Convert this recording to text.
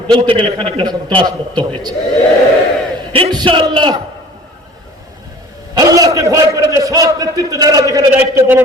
বলতে গেলে খানিকটা সন্ত্রাস মুক্ত হয়েছে ইনশাআল্লাহ। আল্লাহকে ভয় করে যে সৎ নেতৃত্ব যারা যেখানে দায়িত্ব পালন।